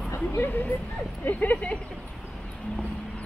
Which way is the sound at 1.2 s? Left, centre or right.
Left.